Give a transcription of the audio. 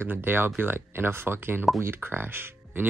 In the day, I'll be like in a fucking weed crash. And